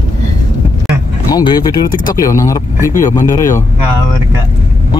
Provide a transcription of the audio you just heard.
Mau gawe video TikTok ya nang ngarep iku ya bandara ya. Ngawur, Kak.